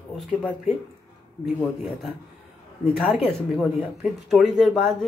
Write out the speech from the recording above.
उसके बाद फिर भिगो दिया था, निथार के ऐसे भिगो दिया। फिर थोड़ी देर बाद।